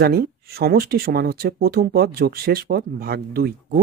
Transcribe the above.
জানি সমষ্টি সমান হচ্ছে প্রথম পদ যোগ শেষ পদ ভাগ 2। গুণ।